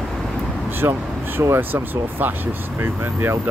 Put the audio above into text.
I'm sure there's some sort of fascist movement, the